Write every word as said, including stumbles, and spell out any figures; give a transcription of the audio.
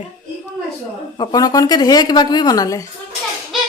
অকণ অকণকৈ ঢেৰ কিবা কিবি বনালে।